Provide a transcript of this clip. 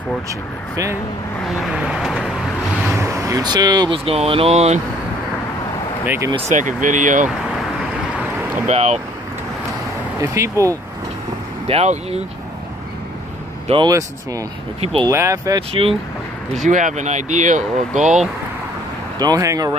Fortunate fame. YouTube, what's going on? Making the second video about if people doubt you, don't listen to them. If people laugh at you because you have an idea or a goal, don't hang around.